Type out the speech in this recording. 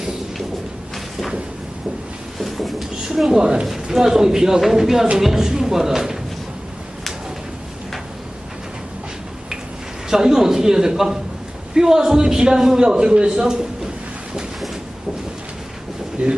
수를 구하라. 뼈화성의 B하고 뼈화성의 수를 구하라. 자, 이건 어떻게 해야 될까? 뼈화성의 B라는 걸 우리가 어떻게 구했어?